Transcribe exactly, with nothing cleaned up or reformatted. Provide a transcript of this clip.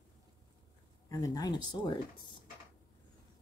And the Nine of Swords.